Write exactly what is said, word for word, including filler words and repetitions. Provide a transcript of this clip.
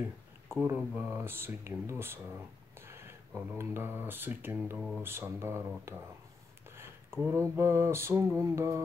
Koroba sikindosa Ononda sikindo sandarota Koroba songonda.